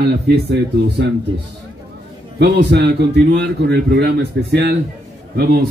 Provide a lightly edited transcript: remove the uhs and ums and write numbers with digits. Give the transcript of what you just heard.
La fiesta de Todos Santos. Vamos a continuar con el programa especial. Vamos.